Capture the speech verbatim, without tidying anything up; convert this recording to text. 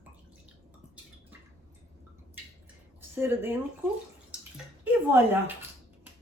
В серединку. І вуаля!